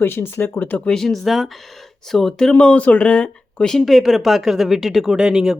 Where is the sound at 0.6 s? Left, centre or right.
Left.